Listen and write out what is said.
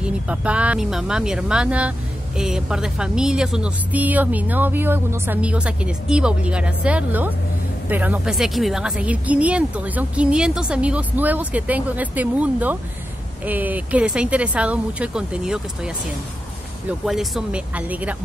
Mi papá, mi mamá, mi hermana, un par de familias, unos tíos, mi novio, algunos amigos a quienes iba a obligar a hacerlo, pero no pensé que me iban a seguir 500, y son 500 amigos nuevos que tengo en este mundo, que les ha interesado mucho el contenido que estoy haciendo, lo cual eso me alegra.